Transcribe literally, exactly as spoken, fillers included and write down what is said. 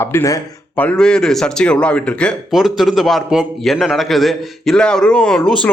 அப்படின்னு பல்வேறு சர்ச்சைகள் உலாவிட்டு இருக்கு. பொறுத்திருந்து பார்ப்போம் என்ன நடக்குது. இல்லை அவரும் லூஸில்.